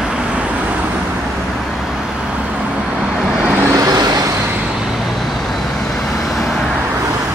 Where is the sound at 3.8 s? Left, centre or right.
Right.